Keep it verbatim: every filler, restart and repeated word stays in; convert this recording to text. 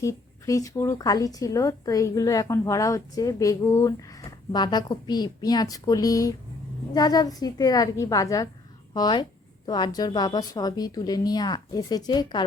Fridge পুরো খালি ছিল, তো এইগুলো এখন ভরা হচ্ছে। বেগুন, বাঁধাকপি, পেঁয়াজ কলি, যা যা শীতের আর কি বাজার হয়। তো আর্যর বাবা সবই তুলে নিয়ে এসেছে। কারণ।